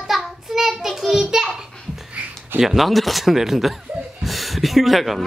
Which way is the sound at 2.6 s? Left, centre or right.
Centre.